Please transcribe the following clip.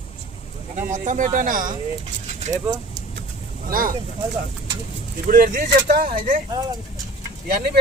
అన్న మొత్తం పెట్టానా? రేపు. అన్నా, ఇప్పుడు ఇది చెప్తా, ఇదే ఇవన్నీ.